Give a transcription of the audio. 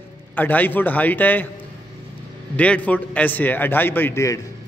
2.5 foot height है, 1.5 foot ऐसे है, 2.5 बाई 1.5।